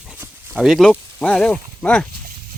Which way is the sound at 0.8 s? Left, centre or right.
Centre.